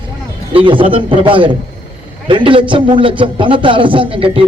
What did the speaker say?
நீங்க சதன் பிரபாகரன் 2 லட்சம் 3 லட்சம் பணத்தை அரசாங்கம் கட்டி.